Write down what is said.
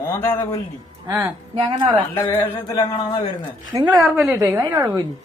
മോന്താതെ പോലി. ആ, ഞാൻ അങ്ങനെ പറയാം. നല്ല വേഷത്തിലങ്ങണാ വരുന്നത്. നിങ്ങൾ കറുപ്പല്ലേ ഇട്ടേക്കുന്നത്, അതിന് കുഴപ്പമില്ല.